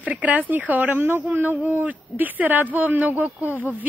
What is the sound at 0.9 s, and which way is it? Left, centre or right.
Speech, right.